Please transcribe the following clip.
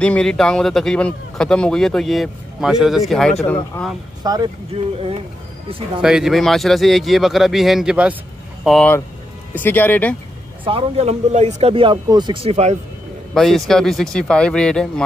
मेरी टांग मतलब तकरीबन ख़त्म हो गई है, तो ये माशाल्लाह से इसकी हाइट खत्म। सारे जो इसी सही जी भाई माशाल्लाह से। एक ये बकरा भी है इनके पास, और इसके क्या रेट है? सारों के अल्हम्दुलिल्लाह इसका भी आपको 65 भाई, इसका भी 65 रेट है।